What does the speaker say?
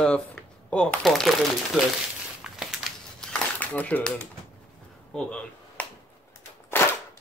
Oh fuck, that made me sick. I should've. Hold on.